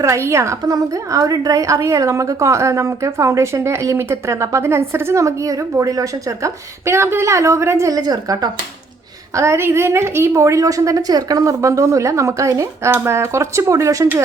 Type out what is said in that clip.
Dry ആണ്. അപ്പോൾ നമുക്ക് ആ ഒരു ഡ്രൈ അറിയാമല്ലോ, നമുക്ക് ഫൗണ്ടേഷന്റെ ലിമിറ്റ് എത്രയാണ്. അപ്പോൾ അതിനനുസരിച്ച് നമുക്ക് ഈ ഒരു ബോഡി ലോഷൻ ചേർക്കാം. പിന്നെ നമുക്കിതിൽ aloe vera gel ചേർക്കാം കേട്ടോ. അതായത് ഇത് തന്നെ ഈ ബോഡി ലോഷൻ തന്നെ ചേർക്കണം നിർബന്ധമൊന്നുമില്ല. നമുക്കതിന് കുറച്ച് ബോഡി ലോഷൻ.